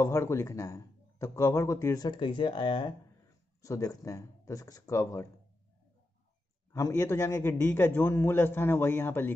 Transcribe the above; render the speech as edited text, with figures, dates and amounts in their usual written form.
Cover को लिखना है। तो कवर को 63 कैसे आया है सो देखते हैं। तो कवर हम ये तो जानेंगे कि डी का जोन मूल स्थान है वही यहाँ पर।